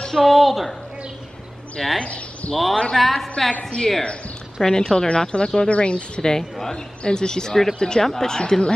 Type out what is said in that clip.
Shoulder. Okay, a lot of aspects here. Brandon told her not to let go of the reins today. Good. And so she screwed up the jump, but she didn't let